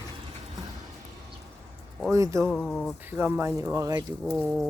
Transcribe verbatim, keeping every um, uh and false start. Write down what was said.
어이도 비가 많이 와가지고.